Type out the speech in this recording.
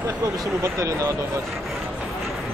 Ja chyba muszę mu baterię naładować.